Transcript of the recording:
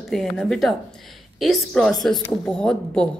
हैं ना बेटा, इस प्रोसेस को बहुत।